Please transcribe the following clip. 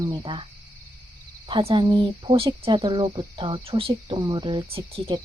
타잔이 포식자들로부터 초식동물을 지키겠.